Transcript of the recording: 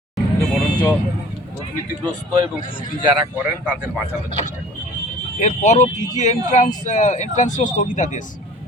বরঞ্চ দুর্নীতিগ্রস্ত এবং ত্রুটি যারা করেন তাদের বাঁচানোর চেষ্টা করেন। এরপরও পিজি এন্ট্রান্সেও স্থগিতাদেশ।